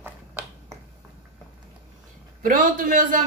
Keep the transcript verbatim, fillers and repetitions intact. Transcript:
Pronto, meus amores.